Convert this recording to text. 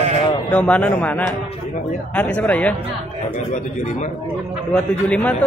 Dombana nu mana? Harga sabaraha ya? Harga 275. 275.